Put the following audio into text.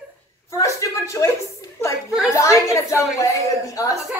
For a stupid choice, like dying in a dumb way, it would be us.